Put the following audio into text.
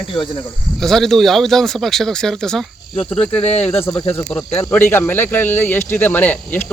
ಯೋಜನೆಗಳು. ಸರ್, ಇದು ಯಾವ ವಿಧಾನಸಭಾ ಕ್ಷೇತ್ರಕ್ಕೆ ಸೇರುತ್ತೆ ಸರ್? ಇದು ತುರುವೇಕೆರೆ ವಿಧಾನಸಭಾ ಕ್ಷೇತ್ರಕ್ಕೆ ಬರುತ್ತೆ. ನೋಡಿ, ಈಗ ಮೆಲೆಕೆರೆಯಲ್ಲಿ ಎಷ್ಟಿದೆ ಮನೆ, ಎಷ್ಟು.